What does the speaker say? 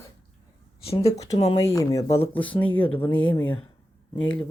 Şimdi kutu mamayı yemiyor. Balıklısını yiyordu, bunu yemiyor. Neyli bu?